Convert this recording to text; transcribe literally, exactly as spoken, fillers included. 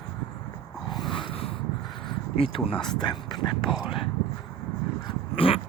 I tu następne pole.